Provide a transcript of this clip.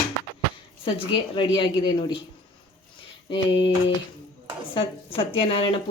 ಸಜ್ಜಿಗೆ ರೆಡಿಯಾಗಿದೆ ನೋಡಿ. ಸತ್ಯನಾರಾಯಣ.